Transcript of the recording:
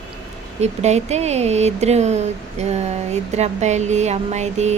ఇప్పుడైతే ఇద్దరు అబ్బాయిలు అమ్మాయిది.